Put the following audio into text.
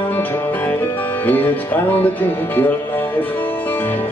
Tonight, it's bound to take your life.